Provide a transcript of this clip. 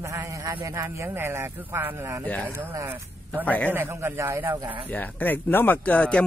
Hai bên hai miếng này là cứ khoan là nó chạy xuống là nó khỏe. Cái này không cần dài đâu cả. Dạ, cái này nó mà che.